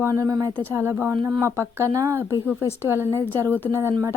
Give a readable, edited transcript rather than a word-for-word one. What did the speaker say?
బాగున్నారు? మేమైతే చాలా బాగున్నాం. మా పక్కన బిహు ఫెస్టివల్ అనేది జరుగుతున్నది అనమాట.